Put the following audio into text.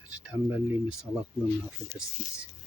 Tembelliğimi, salaklığımı affedersiniz.